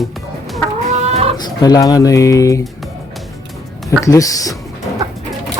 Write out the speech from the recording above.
So, kailangan ay at least.